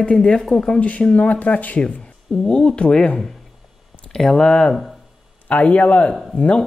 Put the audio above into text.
Entender é colocar um destino não atrativo. O outro erro, ela não.